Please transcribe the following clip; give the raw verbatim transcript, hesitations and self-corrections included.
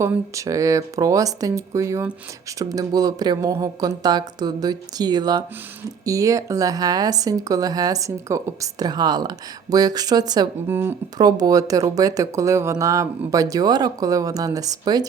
Чи простенькою, щоб не було прямого контакту до тіла, і легесенько-легесенько обстригала. Бо якщо це пробувати робити, коли вона бадьора, коли вона не спить,